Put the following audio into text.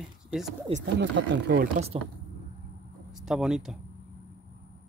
Esta no está tan feo el pasto. Está bonito.